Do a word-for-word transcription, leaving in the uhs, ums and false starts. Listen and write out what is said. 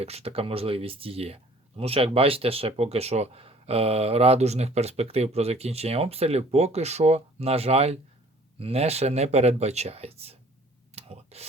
Якщо така можливість є. Тому що, як бачите, ще поки що е, радужних перспектив про закінчення обстрілів поки що, на жаль, не ще не передбачається. От.